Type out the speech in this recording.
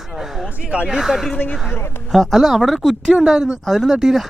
അല്ല, അവിടെ ഒരു കുറ്റി ഉണ്ടായിരുന്നു, അതിലും തട്ടിയില്ല.